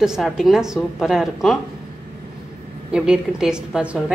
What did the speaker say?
சாப்பிட்டிங்கன்னா சூப்பராக இருக்கும். எப்படி இருக்குன்னு டேஸ்ட் பார்த்து சொல்கிறேன்.